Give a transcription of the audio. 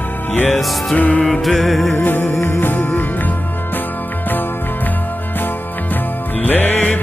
Yesterday.